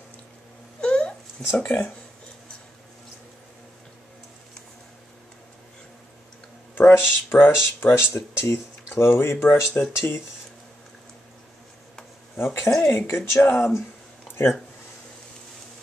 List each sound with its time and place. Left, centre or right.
0.7 s wail: centre
1.6 s speech: left
6.7 s speech: left
12.4 s speech: left
13.4 s speech: left